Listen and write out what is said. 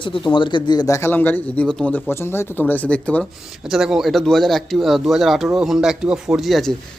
তো তোমাদেরকে দিয়ে দেখালাম গাড়ি, যদি তোমাদের পছন্দ হয় তো তোমরা এসে দেখতে পারো। আচ্ছা দেখো, এটা 2018 Honda Activa 4G আছে।